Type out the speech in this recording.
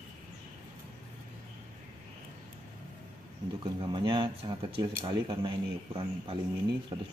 Untuk genggamannya sangat kecil sekali karena ini ukuran paling mini 100.